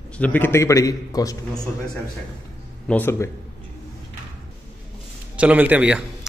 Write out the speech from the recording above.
जब भी कितने की पड़ेगी कॉस्ट? 900 रुपये सेल्फ सेट। 900 रुपये। चलो मिलते हैं भैया।